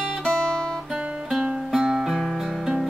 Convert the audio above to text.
(no speech)